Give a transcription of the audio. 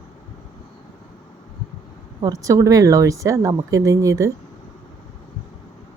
കുറച്ചും കൂടി വെള്ളമൊഴിച്ച് നമുക്കിതിനി ഇത്.